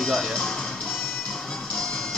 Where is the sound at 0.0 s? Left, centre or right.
Centre.